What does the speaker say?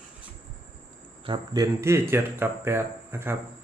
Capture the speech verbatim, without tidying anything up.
ครับเด่นที่เจ็ดกับแปดนะครับ